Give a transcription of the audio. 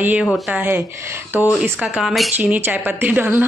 ये होता है। तो इसका काम है चीनी चाय पत्ती डालना।